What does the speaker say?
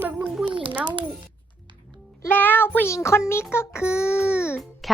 เป็นผู้หญิงแล้ว แล้วผู้หญิงคนนี้ก็คือ